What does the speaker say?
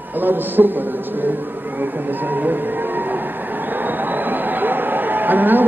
A lot of seamen, actually. And an